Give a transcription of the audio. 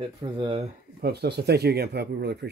It for the Pup stuff. So thank you again, Pup. We really appreciate.